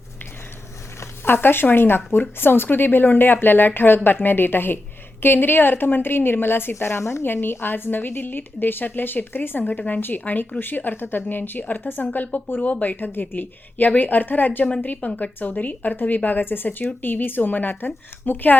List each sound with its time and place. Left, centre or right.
0.9 s a sound: left
1.7 s a woman's voice: left
6.7 s speech: left
7.4 s a woman's voice: left
9.6 s speech: left